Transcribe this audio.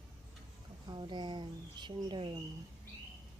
กะเพราแดงเช่นเดิม